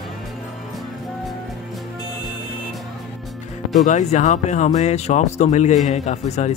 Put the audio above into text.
तो गाइज़ यहाँ पे हमें शॉप्स तो मिल गई हैं काफ़ी सारी।